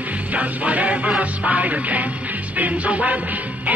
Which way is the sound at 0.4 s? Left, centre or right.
Right.